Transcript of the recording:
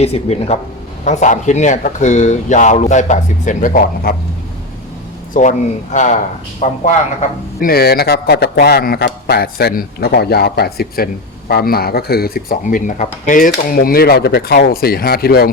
20 มิลนะครับ ทั้ง 3 ชิ้นเนี่ยก็คือยาวได้ 80 เซนไว้ก่อนนะครับ ส่วนความกว้างนะครับชิ้น A นะครับก็จะกว้างนะครับ 8 เซนแล้วก็ยาว 80 เซนความหนาก็คือ 12 มิลนะครับนี้ตรงมุมนี้เราจะไปเข้า 4-5 ที่เรื่อง